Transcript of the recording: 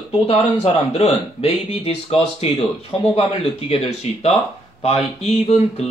또 다른 사람들은 may be disgusted, 혐오감을 느끼게 될 수 있다. By even